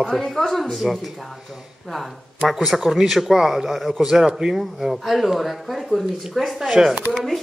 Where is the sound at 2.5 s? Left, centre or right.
Centre.